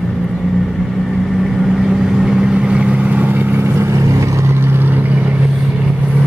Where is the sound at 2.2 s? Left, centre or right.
Centre; by 3.4 s right.